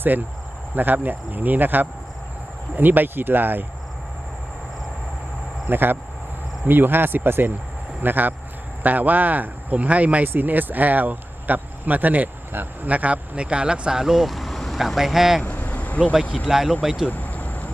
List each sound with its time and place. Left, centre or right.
0.1 s speech: right
5.6 s speech: right
10.2 s speech: right; by 15.4 s centre
15.4 s a sound: left
16.5 s speech: centre
17.1 s vehicle: left